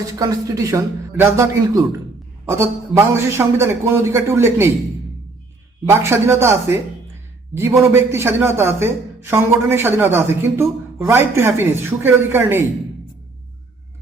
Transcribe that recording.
Constitution does not include? অর্থাৎ বাংলাদেশের সংবিধানে কোন অধিকারটি উল্লেখ নেই? বাক স্বাধীনতা আছে, জীবন ও ব্যক্তি স্বাধীনতা আছে, সংগঠনের স্বাধীনতা আছে, কিন্তু right two happiness, সুখের অধিকার নেই।